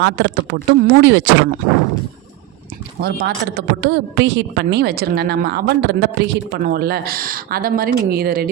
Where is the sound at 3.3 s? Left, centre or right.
Right.